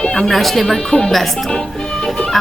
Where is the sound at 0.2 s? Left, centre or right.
Centre.